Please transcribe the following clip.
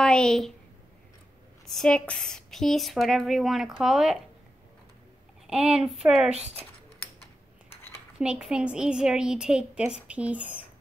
A 6 piece, whatever you want to call it. And first, to make things easier, you take this piece.